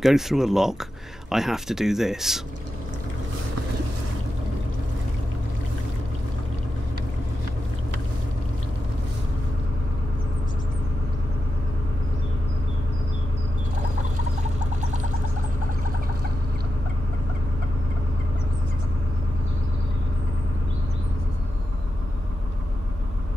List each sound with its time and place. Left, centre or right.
0.0 s speech: centre
14.8 s gargling: right